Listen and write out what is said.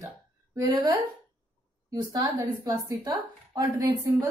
Wherever you start, that is plus theta, alternate symbol.